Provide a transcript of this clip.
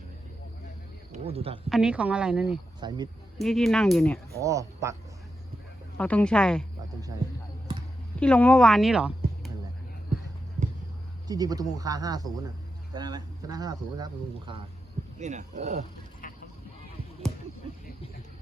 โอ้ดูตา อันนี้ของอะไรนะนี่ สายมิตร นี่ที่นั่งอยู่เนี่ย อ๋อ ปัก ปักธงชัย ปักธงชัย ที่ลงเมื่อวานนี้เหรอ นั่นแหละจริงๆประตูคงคา50อ่ะ ชนะไหม ชนะ50นะประตูคงคา นี่นะ เออ